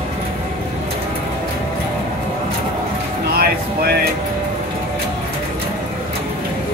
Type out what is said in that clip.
Nice play.